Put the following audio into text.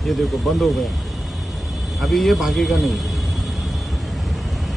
ये देखो, बंद हो गया। अभी ये भागेगा नहीं।